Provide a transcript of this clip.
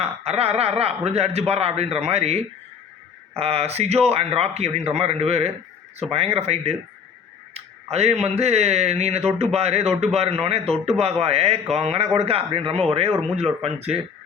அர்ரா அர்ரா அர்ரா முடிஞ்சு அடிச்சு பாடுறா அப்படின்ற மாதிரி சிஜோ அண்ட் ராக்கி அப்படின்ற மாதிரி ரெண்டு பேர். ஸோ பயங்கர ஃபைட்டு. அதையும் வந்து நீ என்னை தொட்டு பாரு தொட்டு பாருன்னொடனே தொட்டு பார்க்கவா, ஏ கொங்கனை கொடுக்கா அப்படின்ற மாதிரி ஒரே ஒரு மூஞ்சில் ஒரு பஞ்சு.